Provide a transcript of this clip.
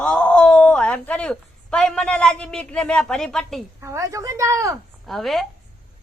ઓ એમ કર્યું. પછી મને લાજી બીક ને મેં ભરી પટ્ટી. હવે તો કે દાયો. હવે.